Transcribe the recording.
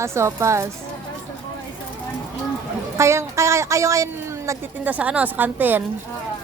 Sopas. Kayo ngayon nagtitinda sa ano, sa kantin.